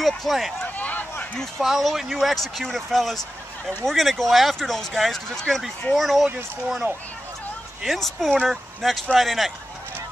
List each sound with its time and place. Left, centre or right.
0.0 s speech: centre
0.7 s speech: left
1.6 s speech: centre
7.8 s speech: centre